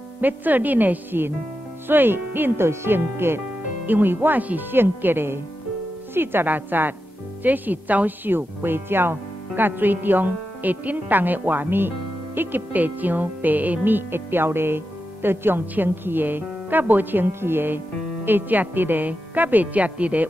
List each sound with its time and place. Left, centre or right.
0.2 s speech: right
3.8 s speech: right
4.4 s speech: right
4.6 s speech: right
6.4 s speech: right
8.3 s speech: right
9.1 s speech: right
15.7 s speech: right
17.3 s speech: right